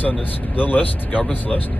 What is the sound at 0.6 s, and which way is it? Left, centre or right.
Speech, left.